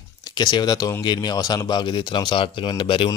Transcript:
කෙසේ වෙතත් ඔවුන්ගේ ඉනිමේ අවසාන භාගයේදී තරම් සාර්ථක වෙන්න බැරි වුණා.